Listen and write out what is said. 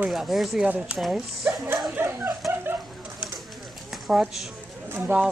There's the other choice. Crutch involved.